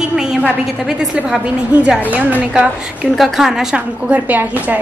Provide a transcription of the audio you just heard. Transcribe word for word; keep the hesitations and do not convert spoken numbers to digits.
ठीक नहीं है भाभी की तबीयत, इसलिए भाभी नहीं जा रही है। उन्होंने कहा कि उनका खाना शाम को घर पे आ ही जाए।